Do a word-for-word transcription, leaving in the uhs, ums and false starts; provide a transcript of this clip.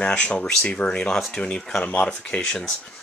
International receiver, and you don't have to do any kind of modifications.